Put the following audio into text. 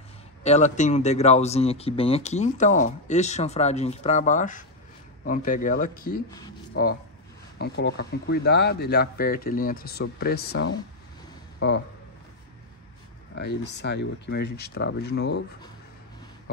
Ela tem um degrauzinho aqui, bem aqui, então, ó, esse chanfradinho aqui pra baixo. Vamos pegar ela aqui, ó. Vamos colocar com cuidado, ele aperta, ele entra sob pressão, ó. Aí ele saiu aqui, mas a gente trava de novo.